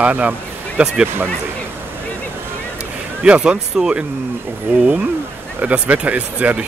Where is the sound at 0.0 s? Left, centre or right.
Right.